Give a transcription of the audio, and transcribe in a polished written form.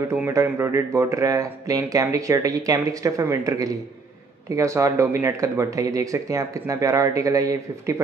2 metre embroidered border है, plane cambric shirt है, ये कैमरिक स्टफ है विंटर के लिए, ठीक है। साथ डोबी नेट का दुपट्टा है, ये देख सकते हैं आप कितना प्यारा आर्टिकल है। ये 50%